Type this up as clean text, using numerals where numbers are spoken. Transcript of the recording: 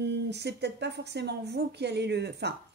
C'est peut-être pas forcément vous qui allez le... Enfin,